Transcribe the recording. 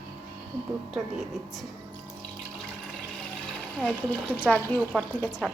দুধটা দিয়ে দিচ্ছি, একদম একটু জাগ দিয়ে উপর থেকে ছাড়।